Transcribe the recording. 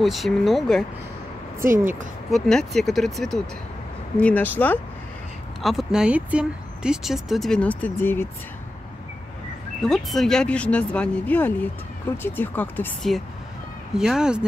Очень много. Ценник. Вот на те, которые цветут, не нашла. А вот на эти 1199. Ну вот я вижу название Виолет. Крутить их как-то все. Я,